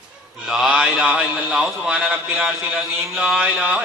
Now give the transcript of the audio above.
لا إله إلا الله سبحان رب العرش العظيم. لا إله.